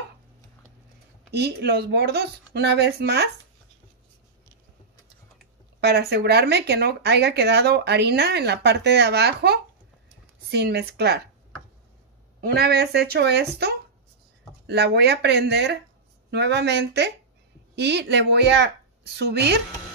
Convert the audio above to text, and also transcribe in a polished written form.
Y los bordos una vez más para asegurarme que no haya quedado harina en la parte de abajo sin mezclar. Una vez hecho esto, la voy a prender nuevamente y le voy a subir.